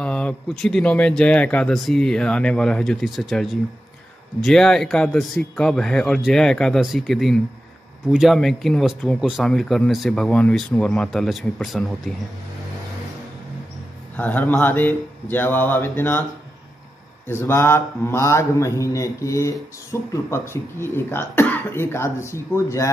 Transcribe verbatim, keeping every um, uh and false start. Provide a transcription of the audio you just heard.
आ, कुछ ही दिनों में जया एकादशी आने वाला है ज्योतिष आचार्य जी। जया एकादशी कब है और जया एकादशी के दिन पूजा में किन वस्तुओं को शामिल करने से भगवान विष्णु और माता लक्ष्मी प्रसन्न होती हैं? हर हर महादेव, जय बाबा वैद्यनाथ। इस बार माघ महीने के शुक्ल पक्ष की एका एकादशी को जया।